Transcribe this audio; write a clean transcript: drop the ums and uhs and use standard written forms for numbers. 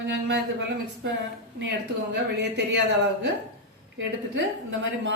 கொஞ்சம் கொஞ்சமாக இது போல் மிக்ஸ் பண்ணி எடுத்துக்கோங்க, வெளியே தெரியாத அளவுக்கு எடுத்துட்டு இந்த மாதிரி.